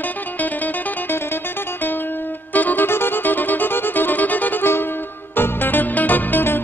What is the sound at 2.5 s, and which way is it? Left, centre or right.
Music, left.